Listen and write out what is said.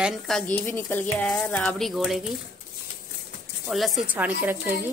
बहन का घी भी निकल गया है, राबड़ी घोड़े की, और लस्सी छान के रखेगी।